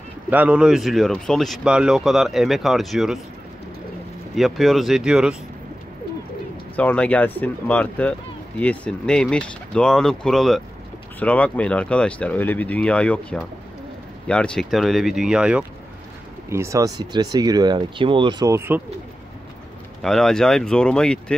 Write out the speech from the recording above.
Ben ona üzülüyorum. Sonuç itibariyle o kadar emek harcıyoruz. Yapıyoruz, ediyoruz. Sonra gelsin martı yesin. Neymiş? Doğanın kuralı. Kusura bakmayın arkadaşlar. Öyle bir dünya yok ya. Gerçekten öyle bir dünya yok. İnsan strese giriyor yani. Kim olursa olsun. Yani acayip zoruma gitti.